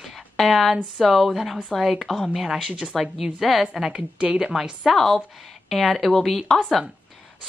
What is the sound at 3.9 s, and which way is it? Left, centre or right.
Speech, right.